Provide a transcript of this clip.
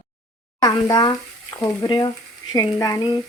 कांदा, खोबरं, शेंगदाणे.